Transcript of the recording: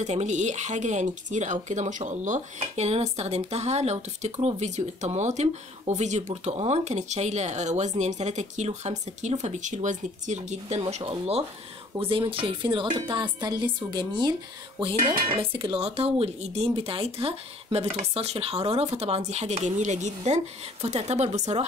تعملي إيه حاجة يعني كتير أو كده ما شاء الله. يعني أنا استخدمتها لو تفتكروا في فيديو الطماطم وفيديو البرتقال، كانت شايله وزن يعني 3 كيلو 5 كيلو، فبتشيل وزن كتير جدا ما شاء الله. وزي ما أنتم شايفين الغطا بتاعها ستانلس وجميل، وهنا ماسك الغطا والايدين بتاعتها ما بتوصلش الحرارة، فطبعا دي حاجة جميلة جدا. فتعتبر بصراحة.